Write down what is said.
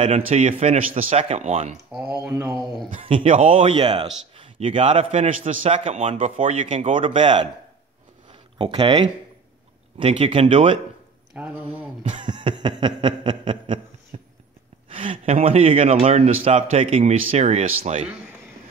Until you finish the second one. Oh, no. Oh, yes. You got to finish the second one before you can go to bed. Okay? Think you can do it? I don't know. And when are you going to learn to stop taking me seriously?